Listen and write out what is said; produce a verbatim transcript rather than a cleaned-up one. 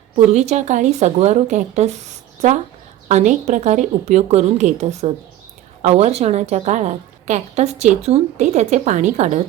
पूर्वीच्या काळी सगवारो कॅक्टसचा अनेक प्रकारे उपयोग करून घेत असत. अवर्षणाच्या काळात कॅक्टस चेचून ते त्याचे पाणी काढत.